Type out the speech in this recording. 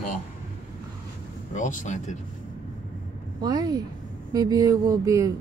All. They're all slanted. Why? Maybe it will be.